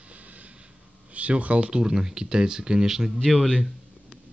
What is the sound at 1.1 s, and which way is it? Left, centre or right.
Speech, right.